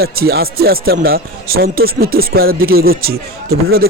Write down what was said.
যাচ্ছি, আস্তে আস্তে আমরা সন্তোষ মিত্র স্কোয়ারের দিকে এগোচ্ছি। তো ভিডিওটা।